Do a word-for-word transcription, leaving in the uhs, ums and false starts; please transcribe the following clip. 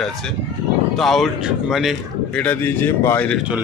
আছে। তো আউট মানে এটা দিয়ে যে বাইরে চলে।